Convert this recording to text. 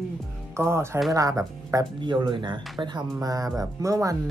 ก็ใช้เวลาแบบแป๊บเดียวเลยนะ ไปทำมาแบบเมื่อวัน